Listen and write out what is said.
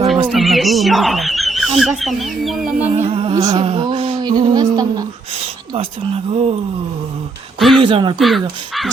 বাঁচতাম না গো, মরে গেলাম। আমি বাঁচতাম না, মরলাম আমি। ইসে গো, এটা তো বাঁচতাম না। বাঁচতাম না গো, খুলে যাও আমার, খুলে যাও।